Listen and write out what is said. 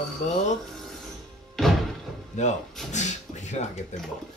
Both? No, we cannot get them both.